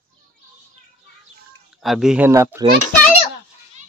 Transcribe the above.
अभी है ना फ्रेंड्स।